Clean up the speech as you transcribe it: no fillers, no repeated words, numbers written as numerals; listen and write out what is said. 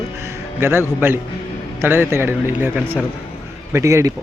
ಗದಗ ಹುಬ್ಬಳ್ಳಿ ತಡರಹಿತ ಗಾಡಿ ನೋಡಿ ಇಲ್ಲಿ ಕಾಣಿಸ್ತಾ ಇರೋದು ಬೆಟಗೇರಿ ಡಿಪೋ.